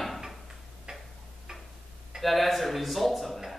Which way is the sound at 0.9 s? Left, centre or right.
Centre.